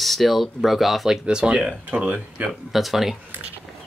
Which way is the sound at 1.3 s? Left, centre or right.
Centre.